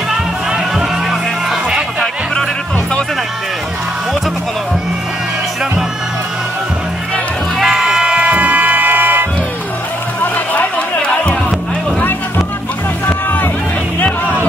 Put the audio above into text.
すいません、そこちょっと太鼓振られるとかわせないんで、もうちょっとこの石段の。